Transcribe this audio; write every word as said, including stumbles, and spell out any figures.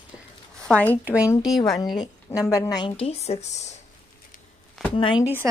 Five twenty only. Number ninety six. Ninety seven.